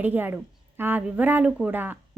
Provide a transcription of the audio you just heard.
అడిగాడు. ఆ వివరాలు కూడా.